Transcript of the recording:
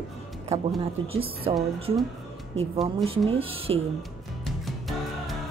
Bicarbonato de sódio e vamos mexer.